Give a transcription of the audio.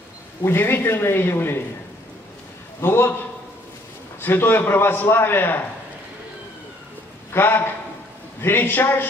Удивительное явление. Ну вот, святое православие как величайшее.